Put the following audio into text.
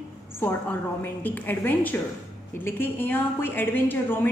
For a romantic adventure. એટલે કે અહીંયા કોઈ એડવેન્ચર.